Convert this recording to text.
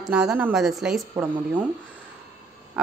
தான் நம்ம அதை ஸ்லைஸ் போட முடியும்.